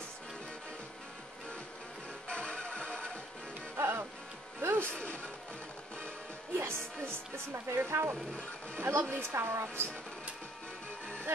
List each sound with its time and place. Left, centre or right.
2.2 s music: left
3.7 s music: right
5.0 s music: left
6.5 s music: right
8.7 s a woman's voice: right